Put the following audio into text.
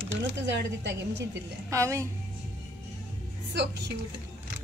दोनूच जड दिता गे म्हणजे दिल्ले. हांवें. So cute.